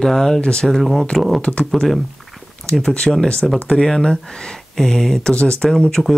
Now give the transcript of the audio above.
Ya sea de algún otro tipo de infección bacteriana. Entonces tengan mucho cuidado.